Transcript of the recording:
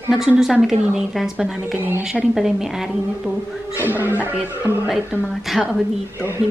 Nagsundo sa amin kanina, yung transpo namin kanina. Siya rin pala yung may-ari nito. Sobrang bait. Ang babait ng mga tao dito.